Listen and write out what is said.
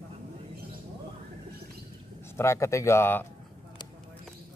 Strike ketiga.